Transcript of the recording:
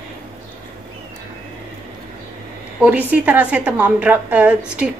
और इसी तरह से तमाम स्टिक।